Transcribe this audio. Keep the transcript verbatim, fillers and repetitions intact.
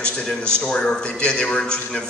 Interested in the story, or if they did, they were interested in a